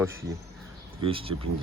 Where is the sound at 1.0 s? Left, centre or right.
Centre.